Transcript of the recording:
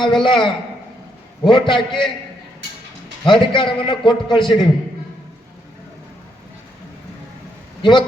ನಾವೆಲ್ಲ ಓಟ್ ಹಾಕಿ ಅಧಿಕಾರವನ್ನು ಕೊಟ್ಟು ಕಳಿಸಿದೀವಿ. ಇವತ್ತು.